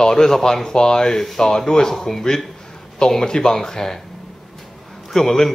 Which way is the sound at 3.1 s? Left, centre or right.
Left.